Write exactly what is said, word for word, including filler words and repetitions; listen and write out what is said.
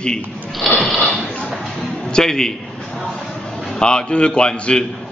题，这一题，啊，就是管子。